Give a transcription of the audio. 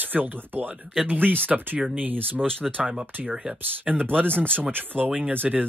Filled with blood, at least up to your knees, most of the time up to your hips. And the blood isn't so much flowing as it is